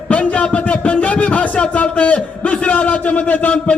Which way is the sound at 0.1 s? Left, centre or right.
Left.